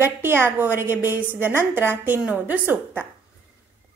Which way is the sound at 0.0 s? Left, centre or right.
Right.